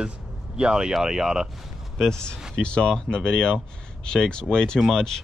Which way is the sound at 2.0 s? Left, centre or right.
Centre.